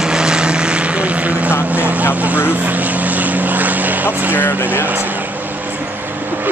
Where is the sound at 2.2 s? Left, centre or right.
Right.